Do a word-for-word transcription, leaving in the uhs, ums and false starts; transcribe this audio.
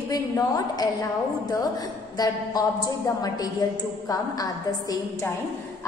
Will not allow the that object, the material to come at the same time.